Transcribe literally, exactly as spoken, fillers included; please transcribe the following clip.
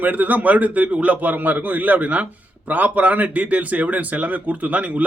எடுத்து தான் மறுபடியும் திருப்பி உள்ளே போகிற மாதிரி இருக்கும். இல்லை அப்படின்னா ப்ராப்பரான டீட்டெயில்ஸ், எவிடன்ஸ் எல்லாமே கொடுத்து தான் நீங்கள் உள்ள.